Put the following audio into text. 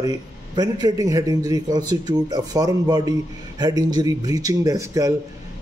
Penetrating head injury constitute a foreign body head injury breaching the skull.